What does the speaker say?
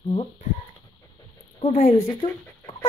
Hop. Ko bhai Rosie tu?